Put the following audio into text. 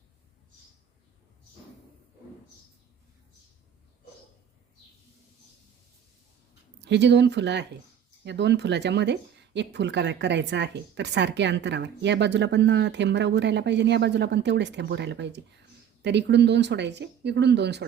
हे जे दोन फुलं आहे, या दोन फुलाच्या मध्ये एक फुल करायचं आहे. तर सारख्या अंतरावर या बाजूला पण थेंब उरायला पाहिजे आणि या बाजूला पण तेवढेच थेंब उरायला पाहिजे. तर इकडून दोन सोडायचे, इकडून दोन सोडायचे.